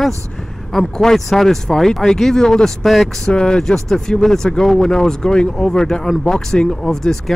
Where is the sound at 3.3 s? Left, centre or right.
Centre.